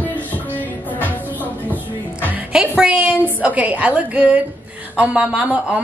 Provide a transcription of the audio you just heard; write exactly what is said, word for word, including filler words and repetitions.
Hey friends. Okay, I look good on my mama, on